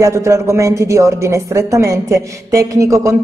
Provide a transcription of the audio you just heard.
Tra argomenti di ordine strettamente tecnico.